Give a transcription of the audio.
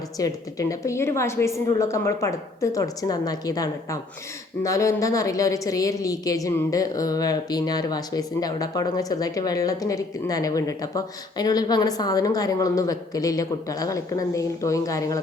തുടച്ചെടുത്തിട്ടുണ്ട്. അപ്പോൾ ഈ ഒരു വാഷ് ബേസിന്റെ ഉള്ളൊക്കെ നമ്മൾ പടുത്ത് തുടച്ച് നന്നാക്കിയതാണ് കേട്ടോ. എന്നാലും എന്താണെന്നറിയില്ല, ഒരു ചെറിയൊരു ലീക്കേജ് ഉണ്ട് പിന്നെ ആ ഒരു വാഷ് ബേസിന്റെ അവിടെ. അപ്പോൾ അവിടെ ഇങ്ങനെ ചെറുതായിട്ട് വെള്ളത്തിനൊരു നനവുണ്ട് കേട്ടോ. അപ്പോൾ അതിനുള്ളിൽ ഇപ്പോൾ അങ്ങനെ സാധനവും കാര്യങ്ങളൊന്നും വെക്കലില്ല. കുട്ടികളെ കളിക്കണ എന്തെങ്കിലും ടോയും കാര്യങ്ങളൊക്കെ.